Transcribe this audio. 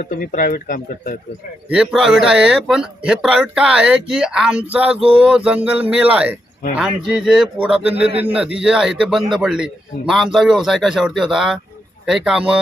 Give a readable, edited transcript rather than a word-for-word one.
तुम्ही प्रायव्हेट काम करताय? हे प्रायव्हेट आहे, पण हे प्रायव्हेट काय आहे की आमचा जो जंगल मेला आहे, आमची जे पोटातील नदी जे आहे ते बंद पडली. मग आमचा व्यवसाय कशावरती होता? काही कामं.